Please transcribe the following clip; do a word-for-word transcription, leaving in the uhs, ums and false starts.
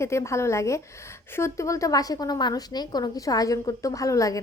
খেতে ভালো লাগে। সত্যি বলতে বাসায় কোনো মানুষ নেই, কোনো কিছু আয়োজন করতেও ভালো লাগে।